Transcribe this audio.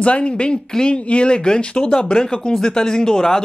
Design bem clean e elegante, toda branca com os detalhes em dourado.